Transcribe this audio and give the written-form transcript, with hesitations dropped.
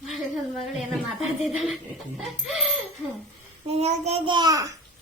ನನ್ನ ಮಗಳು ಏನೋ ಮಾತಾಡ್ತಿದ್ದಾಳೆ.